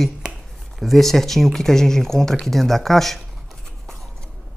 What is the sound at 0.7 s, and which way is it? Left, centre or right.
Speech, centre.